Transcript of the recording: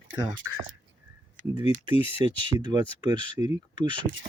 Так, 2021 рік пишуть.